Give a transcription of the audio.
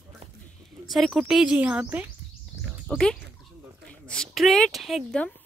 सारे कॉटेज है यहाँ पे। ओके, स्ट्रेट है एकदम।